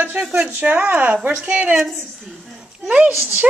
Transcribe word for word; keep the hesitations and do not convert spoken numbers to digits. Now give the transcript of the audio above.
Such a good job. Where's Cadence? Nice job.